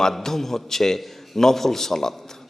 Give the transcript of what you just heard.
মাধ্যম হচ্ছে নফল সালাত।